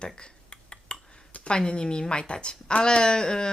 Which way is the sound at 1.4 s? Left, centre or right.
Left.